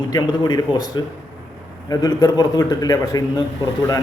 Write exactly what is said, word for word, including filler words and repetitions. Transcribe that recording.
നൂറ്റി അമ്പത് കോടിയുടെ പോസ്റ്റർ ദുൽഖർ പുറത്ത് വിട്ടിട്ടില്ല. പക്ഷേ ഇന്ന് പുറത്ത് വിടാൻ.